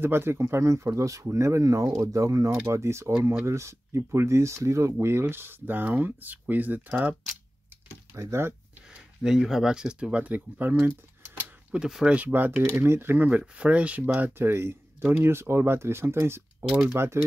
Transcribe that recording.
The battery compartment, for those who never know or don't know about these old models, you pull these little wheels down, squeeze the top like that. Then you have access to battery compartment. Put a fresh battery in it. Remember, fresh battery. Don't use old battery. Sometimes old battery.